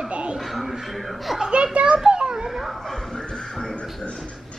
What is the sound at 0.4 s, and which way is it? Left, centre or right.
Speech, centre.